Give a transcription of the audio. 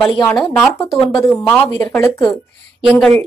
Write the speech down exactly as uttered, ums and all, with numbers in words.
பலியான நாற்பத்தி ஒன்பது மாவீரர்களுக்கு எங்கள்.